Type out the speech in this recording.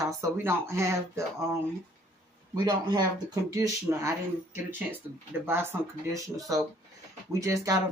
So we don't have the conditioner. I didn't get a chance to buy some conditioner, so we just got a